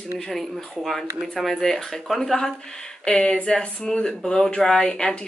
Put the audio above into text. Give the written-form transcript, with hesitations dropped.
אתם יודעים שאני מכורה, אני תמיד שמה את זה אחרי כל מקלחת. זה ה-Smooth Blow Dry Anti.